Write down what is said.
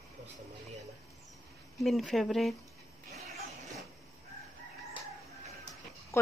Bini favorite.